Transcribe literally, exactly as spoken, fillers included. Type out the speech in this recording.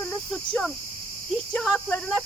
Suçun, işçi haklarına.